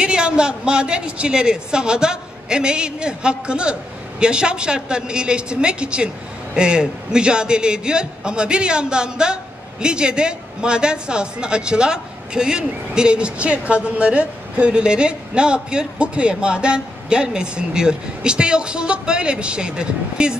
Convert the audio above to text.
Bir yandan maden işçileri sahada emeğini, hakkını, yaşam şartlarını iyileştirmek için mücadele ediyor. Ama bir yandan da Lice'de maden sahasına açılan köyün direnişçi kadınları, köylüleri ne yapıyor? Bu köye maden gelmesin diyor. İşte yoksulluk böyle bir şeydir. Biz